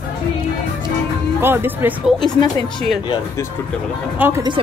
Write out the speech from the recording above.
Oh, this place. Oh, it's nice and chill. Yeah, this two table. Okay, this.